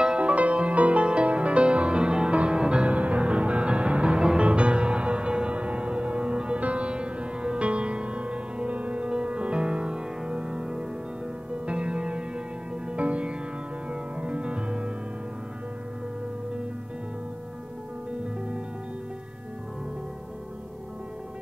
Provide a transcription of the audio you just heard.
(no speech)